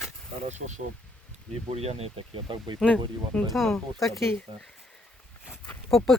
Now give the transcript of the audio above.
Хорошо, що і бур'яни такі, а так би і погоріла та й картошка, да все. Попекли.